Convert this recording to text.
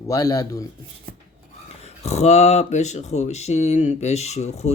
ওয়ালাদুন। খ পেশ খু, শিন পেশ খু।